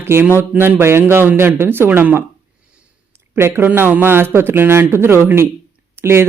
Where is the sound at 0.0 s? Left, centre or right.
Right.